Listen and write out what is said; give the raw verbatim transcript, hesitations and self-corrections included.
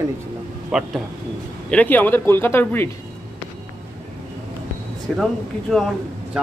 নিয়েছিলাম। পাট্টা। এটা কি আমাদের কলকাতার ব্রিড? সেরকম কিছু আমার।